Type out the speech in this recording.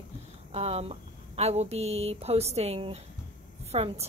I will be posting from